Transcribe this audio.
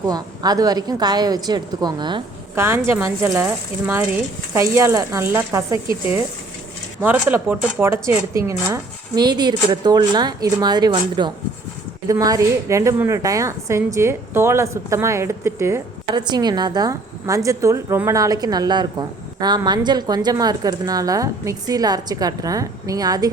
அது வரைக்கும் காய வச்சு எடுத்துக்கோங்க. காஞ்ச மஞ்சளை இது மாதிரி கையால் நல்லா கசக்கிட்டு முறத்தில் போட்டு புடச்சி எடுத்திங்கன்னா மீதி இருக்கிற தோல்லாம் இது மாதிரி வந்துடும். இது மாதிரி 2-3 டைம் செஞ்சு தோலை சுத்தமாக எடுத்துட்டு அரைச்சிங்கன்னா தான் மஞ்சத்தூள் ரொம்ப நாளைக்கு நல்லாயிருக்கும். நான் மஞ்சள் கொஞ்சமாக இருக்கிறதுனால மிக்சியில் அரைச்சி காட்டுறேன். நீங்கள் அதிக